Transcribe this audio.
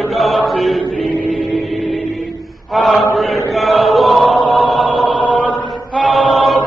God to thee. How great thou art, how